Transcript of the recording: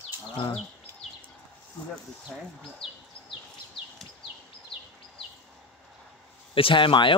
你請買。